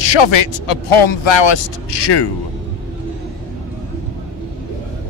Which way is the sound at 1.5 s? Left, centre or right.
Left.